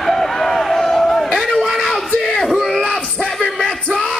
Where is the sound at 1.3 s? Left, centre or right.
Centre.